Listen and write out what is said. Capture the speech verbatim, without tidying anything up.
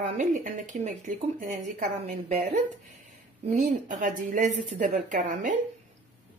لأن كما قلت لكم أنا عندي كراميل بارد. منين غادي لازت دابا الكراميل.